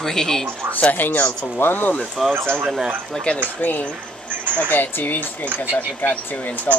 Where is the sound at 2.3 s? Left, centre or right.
Right.